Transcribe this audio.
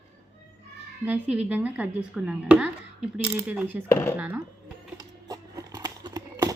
Guys, ఈ విధంగా cut చేసుకున్నాం కదా, ఇప్పుడు ఇదైతే తీసేసుకుంటున్నాను.